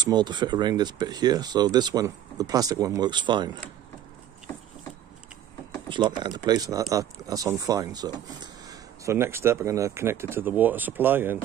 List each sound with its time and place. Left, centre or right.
0.0 s speech: centre
5.9 s speech: centre